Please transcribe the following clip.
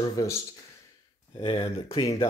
Serviced and cleaned.